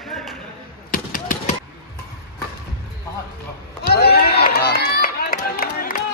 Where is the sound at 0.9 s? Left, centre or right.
Left.